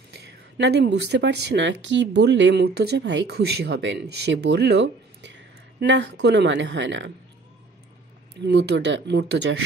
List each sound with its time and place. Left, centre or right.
0.1 s a woman's voice: right
8.5 s a woman's voice: right